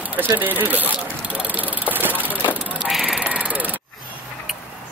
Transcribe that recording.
Kasih dia dulu.